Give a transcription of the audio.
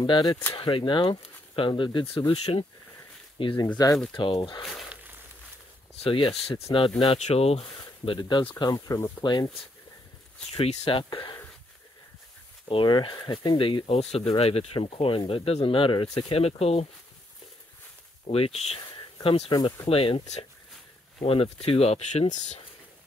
Combat it right now. Found a good solution using xylitol. So yes, it's not natural, but it does come from a plant. It's tree sap, or I think they also derive it from corn, but it doesn't matter. It's a chemical which comes from a plant, one of two options.